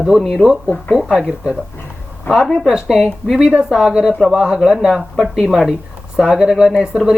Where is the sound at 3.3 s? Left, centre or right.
Right.